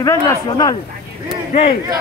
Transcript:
Nivel nacional de